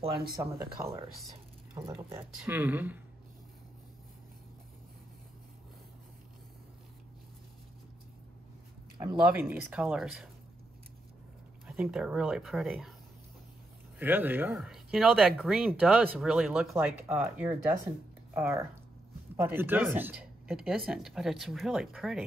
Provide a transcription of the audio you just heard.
Blend some of the colors a little bit. Mm-hmm. I'm loving these colors. I think they're really pretty. Yeah, they are. You know, that green does really look like iridescent, but it isn't. It isn't, but it's really pretty.